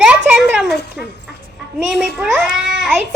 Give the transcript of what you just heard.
చంద్రముఖి. మేము ఇప్పుడు.